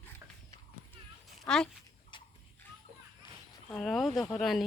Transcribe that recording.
আয়। আর দেখো রানী।